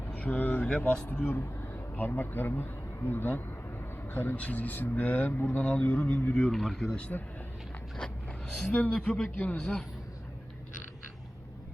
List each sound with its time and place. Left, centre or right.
0.2 s speech: left
8.5 s speech: centre
9.4 s speech: left